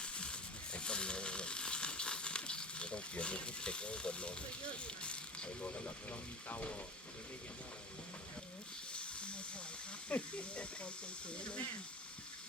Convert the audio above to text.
เทคต้องเลย เดี๋ยวต้องเปลี่ยนเป็นชุดเทคแล้วก่อนนอน ไปนอนแล้วหลับ เรามีเตาอ่ะไม่ได้เห็นอะไร ทำไมถอยครับ คอยเฉยๆเลย